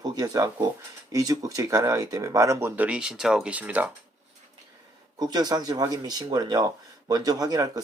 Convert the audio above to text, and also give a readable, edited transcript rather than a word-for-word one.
포기하지 않고 이중 국적이 가능하기 때문에 많은 분들이 신청하고 계십니다. 국적상실 확인 및 신고는요. 먼저 확인할 것은